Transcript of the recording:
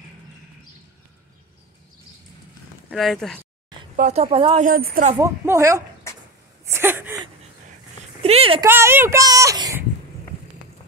Peraí, tá. Tropa, já destravou, morreu. Trilha, caiu, caiu.